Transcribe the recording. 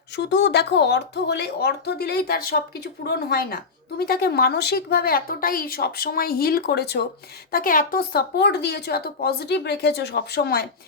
শুধু দেখো, অর্থ হলেই, অর্থ দিলেই তার সব কিছু পূরণ হয় না। তুমি তাকে মানসিকভাবে এতটাই সবসময় হিল করেছো, তাকে এত সাপোর্ট দিয়েছো, এত পজিটিভ রেখেছো সবসময়।